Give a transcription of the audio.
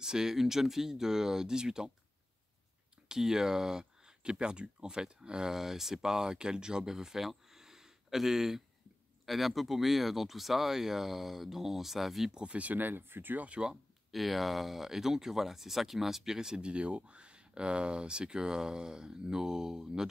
C'est une jeune fille de 18 ans qui est perdue en fait. Elle sait pas quel job elle veut faire. Elle est un peu paumée dans tout ça et dans sa vie professionnelle future, tu vois. Et donc voilà, c'est ça qui m'a inspiré cette vidéo. C'est que notre